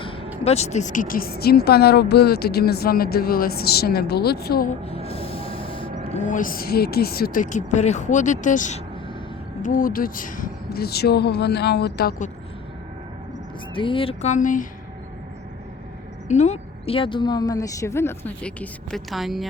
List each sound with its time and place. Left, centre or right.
0.4 s a woman's voice: left
6.1 s a woman's voice: left
13.7 s speech: left
16.3 s a woman's voice: left; by 19.5 s centre